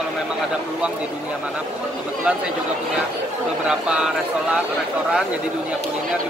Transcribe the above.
Kalau memang ada peluang di dunia manapun, kebetulan saya juga punya beberapa restoran, jadi dunia kuliner.